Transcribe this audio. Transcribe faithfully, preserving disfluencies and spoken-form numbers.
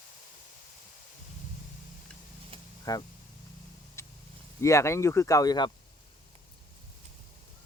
ครับ เหยื่อก็ยังอยู่คือเก่าอยู่ครับ